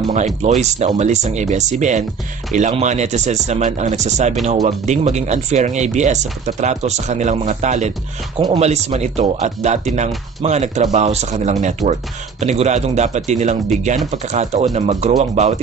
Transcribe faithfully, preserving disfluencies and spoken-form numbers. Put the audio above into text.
Mga employees na umalis ng A B S C B N, ilang mga netizens naman ang nagsasabi na huwag ding maging unfair ang A B S sa pagtatrato sa kanilang mga talent kung umalis man ito at dati ng mga nagtrabaho sa kanilang network. Paniguradong dapat din nilang bigyan ng pagkakataon na mag-grow ang bawat